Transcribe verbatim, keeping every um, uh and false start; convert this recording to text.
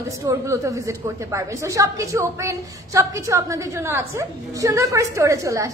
স্টোরগুলোতে visit করতে পারবেন। So সবকিছু ওপেন, সবকিছু আপনাদের জন্য আছে। সুন্দর করে স্টোরে চলে আসেন।